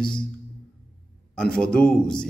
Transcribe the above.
And for those